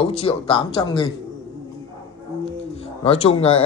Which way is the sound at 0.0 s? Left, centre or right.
Centre.